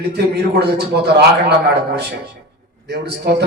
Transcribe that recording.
వెళితే మీరు కూడా చచ్చిపోతారు, ఆగండి అన్నాడు మోషే. దేవుడి స్తోత్రం.